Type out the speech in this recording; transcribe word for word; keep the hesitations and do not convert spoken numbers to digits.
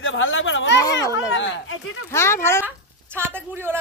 ভালো লাগবে না? হ্যাঁ, ভালো লাগবে। হ্যাঁ, ভালো। ছাতে ঘুরি ওরা।